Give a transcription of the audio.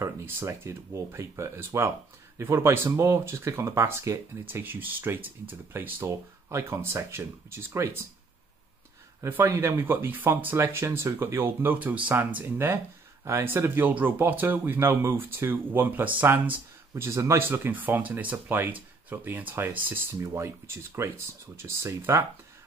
Currently selected wallpaper as well. If you want to buy some more, just click on the basket and it takes you straight into the Play Store icon section, which is great. And then finally then we've got the font selection. So we've got the old Noto Sans in there. Instead of the old Roboto, we've now moved to OnePlus Sans, which is a nice looking font and it's applied throughout the entire system UI, which is great. So we'll just save that.